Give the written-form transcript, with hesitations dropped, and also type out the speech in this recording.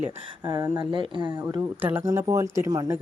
നല്ല ഒരു തിളങ്ങുന്ന പോലത്തെ ഒരു മണ്ണ്.